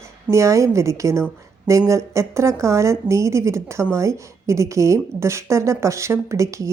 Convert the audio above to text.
ന്യായം വിധിക്കുന്നു. നിങ്ങൾ എത്ര കാലം നീതിവിരുദ്ധമായി വിധിക്കുകയും ദുഷ്ടരുടെ പക്ഷം പിടിക്കുകയും?